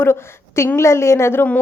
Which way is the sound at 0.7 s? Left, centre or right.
Left.